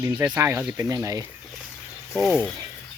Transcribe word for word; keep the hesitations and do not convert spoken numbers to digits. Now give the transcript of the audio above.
ดินทรายๆเขาสิเป็นยังไง โอ้